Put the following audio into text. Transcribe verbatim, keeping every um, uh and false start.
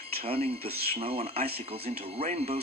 Turning the snow and icicles into rainbow.